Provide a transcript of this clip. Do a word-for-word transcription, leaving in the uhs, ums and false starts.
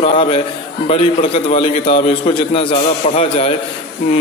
है, बड़ी बरकत वाली किताब है, इसको जितना ज़्यादा पढ़ा जाए।